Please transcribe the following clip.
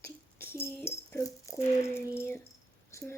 Такі прикольні.